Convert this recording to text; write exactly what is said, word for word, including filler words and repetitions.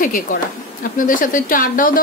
থেকে করা। আপনাদের সাথে একটু আড্ডাও।